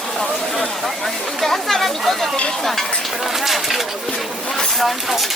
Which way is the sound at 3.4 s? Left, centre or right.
Centre.